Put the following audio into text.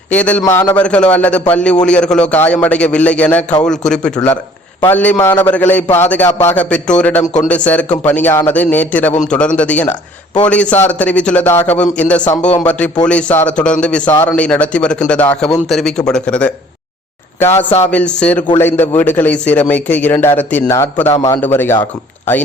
இதில் மாணவர்களோ அல்லது பள்ளி ஊழியர்களோ காயமடையவில்லை என கவுல் குறிப்பிட்டுள்ளார். பள்ளி மாணவர்களை பாதுகாப்பாக பெற்றோரிடம் கொண்டு சேர்க்கும் பணியானது நேற்றிரவும் தொடர்ந்தது என போலீசார் தெரிவித்துள்ளதாகவும் இந்த சம்பவம் பற்றி போலீசார் தொடர்ந்து விசாரணை நடத்தி வருகின்றதாகவும் தெரிவிக்கப்படுகிறது. காசாவில் சீர்குலைந்த வீடுகளை சீரமைக்க 2040ஆம் ஆண்டு வரை ஆகும்.